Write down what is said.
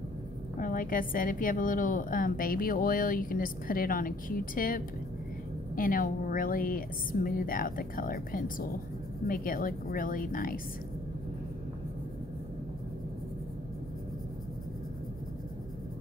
Or like I said, if you have a little baby oil, you can just put it on a Q-tip and it'll really smooth out the color pencil, make it look really nice.